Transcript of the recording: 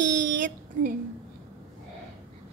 Eat.